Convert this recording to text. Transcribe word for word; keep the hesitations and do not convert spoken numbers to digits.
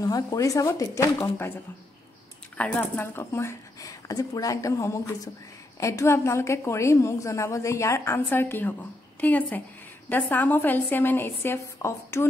নহয়, কৰি চাব, তেতিয়া গম পাই যাব। আৰু আপোনালোকক মই আজি পূৰা একদম হোমৱৰ্ক দিছোঁ, এইটো আপোনালোকে কৰি মোক জনাব যে ইয়াৰ আনচাৰ কি হ'ব, ঠিক আছে? The sum of L C M and H C F of two.